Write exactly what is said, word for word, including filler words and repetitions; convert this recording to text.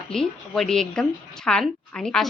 आपली वडी एकदम छान आणि.